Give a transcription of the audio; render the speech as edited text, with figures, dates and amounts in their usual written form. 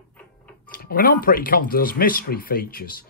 I mean, I'm pretty confident there's mystery features.